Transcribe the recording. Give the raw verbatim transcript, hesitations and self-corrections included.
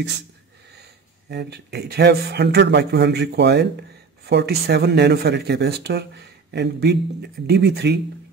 And it have one hundred microhenry coil, forty-seven nanofarad capacitor, and B, D B three.